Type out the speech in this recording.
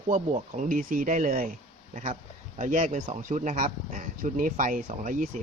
ขั้วบวกของ DC ได้เลยนะครับ เราแยกเป็น 2 ชุดนะครับชุดนี้ไฟ 220